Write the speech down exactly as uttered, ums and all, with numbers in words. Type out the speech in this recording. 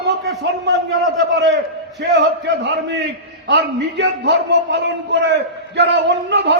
ধর্মকে সম্মান জানাতে পারে সে হচ্ছে ধার্মিক। আর নিজের ধর্ম পালন করে যারা অন্য ধর্ম।